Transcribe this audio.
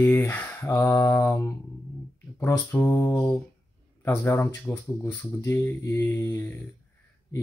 Просто аз вярвам, че Господ го освободи и